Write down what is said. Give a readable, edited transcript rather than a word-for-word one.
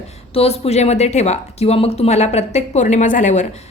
तोच पूजेमध्ये ठेवा किंवा मग तुम्हाला प्रत्येक पौर्णिमा झाल्यावर.